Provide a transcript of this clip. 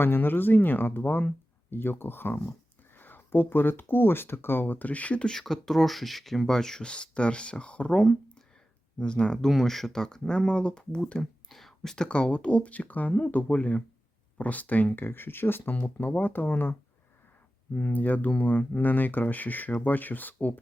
На резині Advan Yokohama. Попередку ось така от решіточка, трошечки бачу, стерся хром. Не знаю, думаю, що так не мало б бути. Ось така от оптика, ну, доволі простенька, якщо чесно, мутновата вона. Я думаю, не найкраще, що я бачив з оптики.